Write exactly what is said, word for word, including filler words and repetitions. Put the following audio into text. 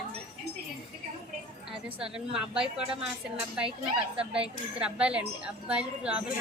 అదే సార్, మా అబ్బాయి కూడా, మా చిన్న అబ్బాయికి, మా పెద్ద అబ్బాయికి, ఇద్దరు అబ్బాయిలు అండి. అబ్బాయిలకు జాబులు.